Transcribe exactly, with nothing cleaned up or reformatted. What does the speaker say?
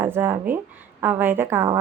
అవి అవైతే కావాలి.